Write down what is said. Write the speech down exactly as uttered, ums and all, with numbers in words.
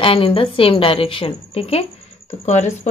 And in the same direction. ठीक है, तो कॉरेस्पॉन्डिंग।